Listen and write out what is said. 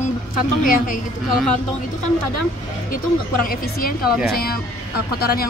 Kantong ya kayak gitu. Kalau kantong itu kan kadang itu nggak kurang efisien kalau misalnya kotoran yang